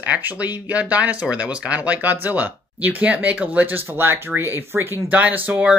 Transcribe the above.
Actually a dinosaur that was kind of like Godzilla. You can't make a Lich's Phylactery a freaking dinosaur!